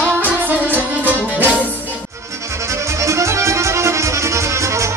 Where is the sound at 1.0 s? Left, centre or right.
Right.